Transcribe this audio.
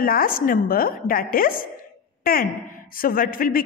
Last number, that is 10. So what will